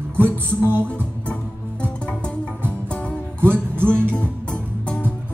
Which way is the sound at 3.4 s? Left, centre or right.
Right.